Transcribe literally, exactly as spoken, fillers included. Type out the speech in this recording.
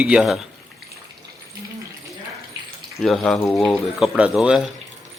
ગયા હે. જો હા, હું વહુ બે કપડાં ધોવે.